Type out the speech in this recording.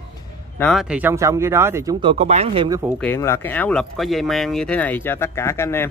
Đó, thì song song với đó thì chúng tôi có bán thêm cái phụ kiện là cái áo lụp có dây mang như thế này cho tất cả các anh em.